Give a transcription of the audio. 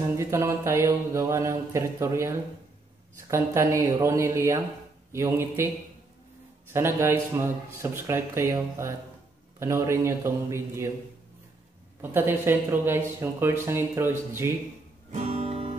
Nandito naman tayo gawa ng territorial sa kanta ni Ronnie Liang, Yung Ngiti. Sana guys mag-subscribe kayo at panoorin nyo tong video. Punta tayo sa intro guys. Yung chords ng intro is G.